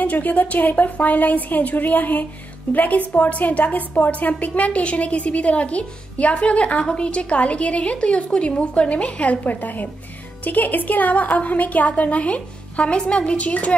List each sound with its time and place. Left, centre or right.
0.0 s a woman's voice: left
13.4 s a woman's voice: left